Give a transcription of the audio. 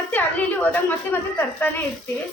ಮತ್ತೆ ಅಲ್ಲಿ ಇಲ್ಲಿ ಹೋದಾಗ ಮತ್ತೆ ಮತ್ತೆ ತರ್ತಾನೆ ಇರ್ತೀವಿ.